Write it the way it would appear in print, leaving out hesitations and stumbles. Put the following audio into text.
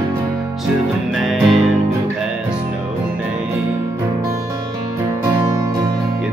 To the man who has no name.